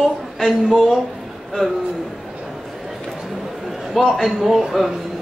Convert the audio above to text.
And more and more.